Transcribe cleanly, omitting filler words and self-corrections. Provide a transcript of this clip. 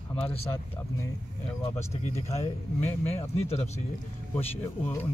हमारे साथ अपनी वाबस्तगी दिखाए। मैं अपनी तरफ से ये कोशिश।